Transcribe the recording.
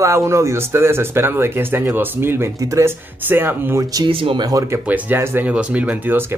Uno de ustedes, esperando de que este año 2023 sea muchísimo mejor que pues ya este año 2022, que